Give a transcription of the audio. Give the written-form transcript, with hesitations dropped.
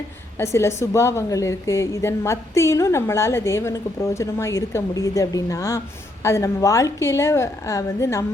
சில சுபாவங்கள் இருக்குது. இதன் மத்தியிலும் நம்மளால் தேவனுக்கு பிரயோஜனமாக இருக்க முடியுது அப்படின்னா, அது நம்ம வாழ்க்கையில் வந்து.